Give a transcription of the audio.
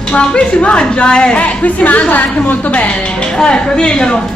Ma qui si mangia, eh! Qui si mangia anche molto bene. Ecco, diglielo.